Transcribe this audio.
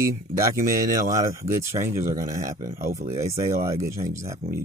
Documenting it, a lot of good changes are going to happen. Hopefully. They say a lot of good changes happen when you